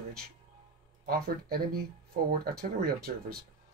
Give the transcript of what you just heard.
Offered enemy forward artillery observers.